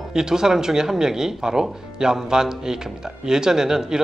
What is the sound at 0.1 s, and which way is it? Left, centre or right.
Speech, right.